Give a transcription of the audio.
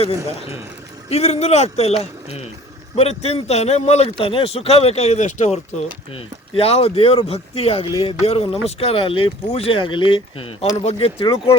ಇದರಿಂದನೂ ಆಗ್ತಾ ಇಲ್ಲ. ಬರೀ ತಿಂತಾನೆ, ಮಲಗ್ತಾನೆ, ಸುಖ ಬೇಕಾಗಿದೆ ಅಷ್ಟೇ ಹೊರತು ಯಾವ ದೇವ್ರ ಭಕ್ತಿ ಆಗಲಿ, ದೇವ್ರಿಗೆ ನಮಸ್ಕಾರ ಆಗಲಿ, ಪೂಜೆ ಆಗಲಿ, ಅವನ ಬಗ್ಗೆ ತಿಳ್ಕೊಳ್ಳೋ.